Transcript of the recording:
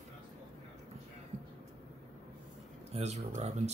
Ezra Robinson.